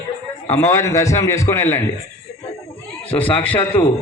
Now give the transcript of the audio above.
అమ్మవారిని దర్శనం చేసుకొని వెళ్ళండి. సో సాక్షాత్తు.